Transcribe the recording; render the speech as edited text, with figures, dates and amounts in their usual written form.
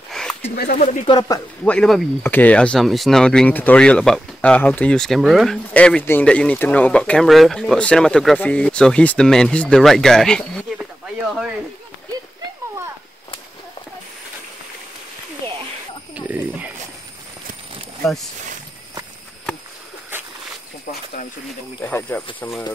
Tempat sama tapi kau dapat buat gila babi. Okay, Azam is now doing tutorial about how to use camera. Everything that you need to know about camera, about cinematography. So he's the man, he's the right guy. Tak payah weh. Yeah. Okay. Bas. Sumpah tak nak macam ni. Rehat jap bersama.